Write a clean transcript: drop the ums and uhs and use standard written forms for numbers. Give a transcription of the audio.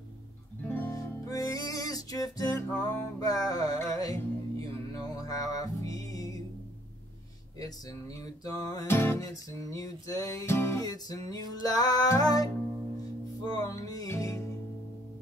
Breeze drifting on by, you know how I feel. It's a new dawn, it's a new day, it's a new life for me.